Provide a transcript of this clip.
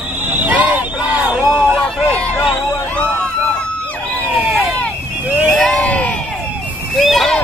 Vem pra rua, vem pra rua é nossa!